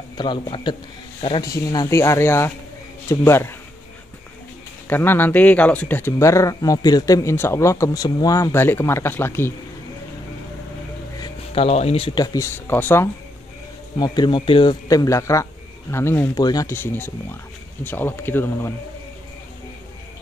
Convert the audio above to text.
Terlalu padat karena di sini nanti area jembar. Karena nanti kalau sudah jembar, mobil tim insya Allah semua balik ke markas lagi. Kalau ini sudah kosong, mobil-mobil tim Blakrak nanti ngumpulnya di sini semua. Insya Allah begitu teman-teman.